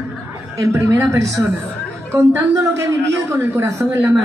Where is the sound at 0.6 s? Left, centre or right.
Right.